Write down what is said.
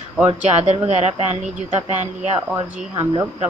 और चादर वगैरह पहन ली, जूता पहन लिया और जी हम लोग।